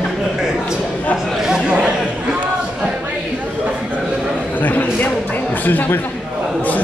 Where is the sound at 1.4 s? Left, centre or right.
Centre.